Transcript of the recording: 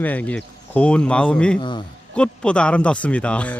이게 고운 마음이 꽃보다 아름답습니다. 네.